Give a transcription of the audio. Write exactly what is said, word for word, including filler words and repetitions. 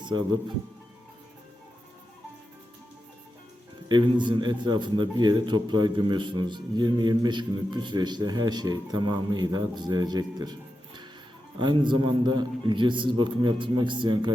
Alıp evinizin etrafında bir yere toprağa gömüyorsunuz. yirmi yirmi beş günlük bir süreçte her şey tamamıyla düzelecektir. Aynı zamanda ücretsiz bakım yaptırmak isteyen